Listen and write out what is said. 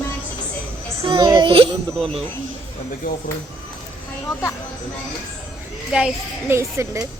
ഉണ്ടെന്ന് പറഞ്ഞു. എന്തൊക്കെ ഓഫർ? നോക്കാം ഗൈസ്. ലേസ് ഉണ്ട്.